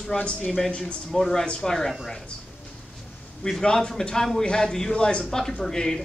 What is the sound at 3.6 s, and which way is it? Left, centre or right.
Speech, left.